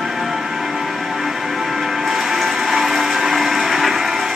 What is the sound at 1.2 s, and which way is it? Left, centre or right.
Music, centre.